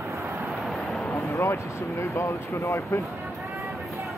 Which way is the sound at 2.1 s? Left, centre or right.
Left.